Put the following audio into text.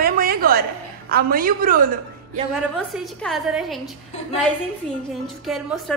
A mãe agora. A mãe e o Bruno. E agora você de casa, né, gente? Mas enfim, gente, eu quero mostrar.